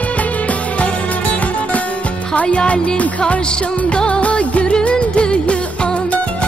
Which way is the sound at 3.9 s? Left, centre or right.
Left.